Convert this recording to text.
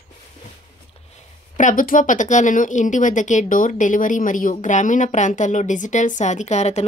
ప్రభుత్వ పథకాలను ఇంటి వద్దకే డోర్ డెలివరీ మరియు గ్రామీణ ప్రాంతాల్లో డిజిటల్ సాధికారతను.